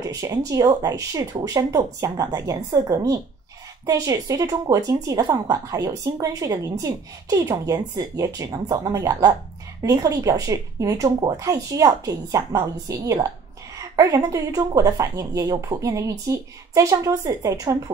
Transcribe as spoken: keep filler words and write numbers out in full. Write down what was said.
者是 N G O 来试图煽动香港的颜色革命。但是，随着中国经济的放缓，还有新关税的临近，这种言辞也只能走那么远了。林和立表示，因为中国太需要这一项贸易协议了。而人们对于中国的反应也有普遍的预期。在上周四，在川普。